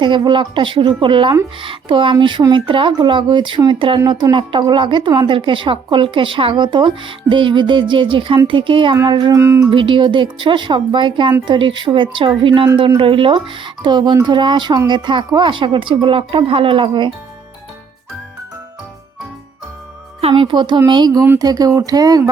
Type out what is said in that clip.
থেকে ব্লগটা শুরু করলাম। তো আমি সুমিত্রা, ব্লগ উইথ সুমিত্রার নতুন একটা ব্লগে তোমাদেরকে সকলকে স্বাগত। দেশ বিদেশ যে যেখান থেকেই আমার ভিডিও দেখছো সবাইকে আন্তরিক শুভেচ্ছা অভিনন্দন রইল। তো বন্ধুরা সঙ্গে থাকো, আশা করছি ব্লগটা ভালো লাগবে। আমি প্রথমেই ঘুম থেকে উঠে